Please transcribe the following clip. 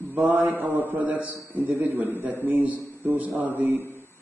Buy our products individually. That means those are the